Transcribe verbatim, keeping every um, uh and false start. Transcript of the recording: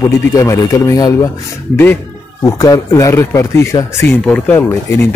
Política de María del Carmen Alva de buscar la repartija sin importarle el interés.